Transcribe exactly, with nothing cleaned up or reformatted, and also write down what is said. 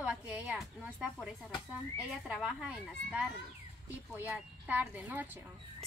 Que ella no está por esa razón. Ella trabaja en las tardes, tipo ya tarde, noche, ¿no?